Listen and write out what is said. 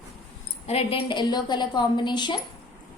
Red and yellow colour combination.